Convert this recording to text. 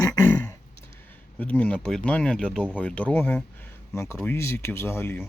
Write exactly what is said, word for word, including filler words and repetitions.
Відмінне поєднання для довгої дороги, на круїзіки взагалі.